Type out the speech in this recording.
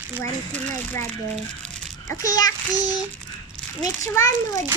One to my brother. Okay, Yaki. Which one would